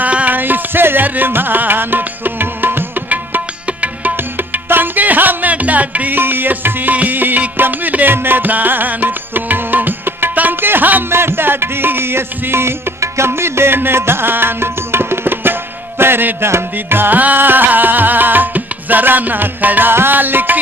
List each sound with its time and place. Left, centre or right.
0.0 s music: right
3.1 s music: right
6.1 s music: right
11.1 s music: right